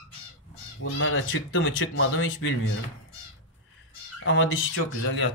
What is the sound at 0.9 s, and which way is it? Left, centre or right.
Speech, left.